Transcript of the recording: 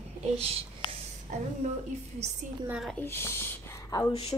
Ish. I don't know if you see it, mara ish. I will show.